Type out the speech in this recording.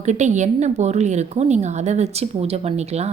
உங்ககிட்ட என்ன பொருள் இருக்கோ நீங்கள் அதை வச்சு பூஜை பண்ணிக்கலாம்.